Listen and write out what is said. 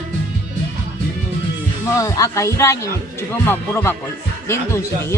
뭐 아까 이란인 지금만 물어봤고 냉동실에.